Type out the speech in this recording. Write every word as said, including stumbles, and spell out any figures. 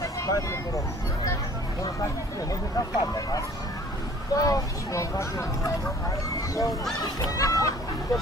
No tak, nie, może ta wpadła, tak? To, no, tak, no.